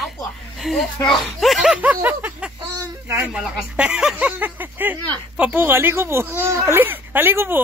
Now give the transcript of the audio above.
Ay, malakas. Papu, ali ku pu. Ali, ali ku pu.